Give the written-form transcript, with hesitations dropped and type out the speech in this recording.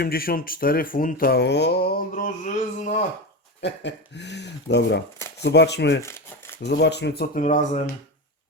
84 funta. O, drożyzna. Dobra, zobaczmy, co tym razem.